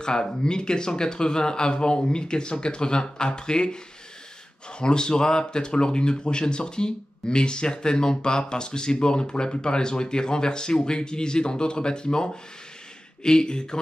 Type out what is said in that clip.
À 1480 avant ou 1480 après, on le saura peut-être lors d'une prochaine sortie, mais certainement pas parce que ces bornes, pour la plupart, elles ont été renversées ou réutilisées dans d'autres bâtiments. Et quand